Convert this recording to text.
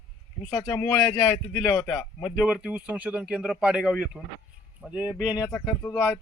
ऊसाच्या मोळ्या ज्या आहेत ते दिल्या होत्या मध्यवर्ती ऊस संशोधन केंद्र पाडेगाव येथून. म्हणजे बेण्याचा खर्च जो आहे.